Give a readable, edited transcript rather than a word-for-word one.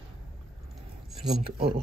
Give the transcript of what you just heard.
잠깐만.